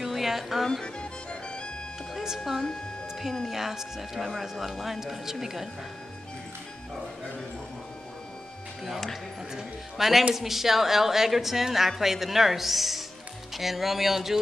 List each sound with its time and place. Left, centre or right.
0.0 s music: centre
0.8 s music: left
2.1 s a woman's voice: centre
4.2 s a woman's voice: centre
9.9 s a woman's voice: centre